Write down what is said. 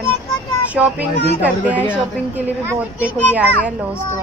Shopping भी करते हैं, शॉपिंग के लिए भी बहुत। देखो ये आ गया लॉस्ट।